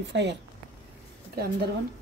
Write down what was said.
Fire. Okay, another one.